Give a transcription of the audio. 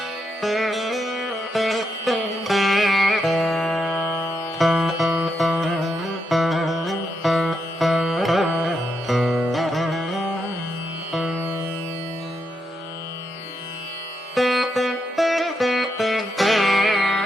(no speech)